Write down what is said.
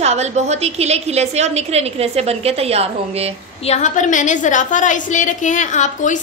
चावल बहुत ही खिले खिले से और निखरे निखरे से बनके तैयार होंगे। यहाँ पर मैंने ज़राफा राइस ले रखे हैं, आप कोई